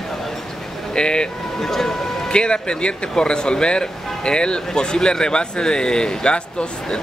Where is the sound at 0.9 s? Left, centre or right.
Left.